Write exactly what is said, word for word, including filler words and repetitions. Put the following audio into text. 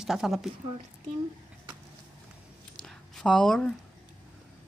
Tak talapi. Fourteen. Four.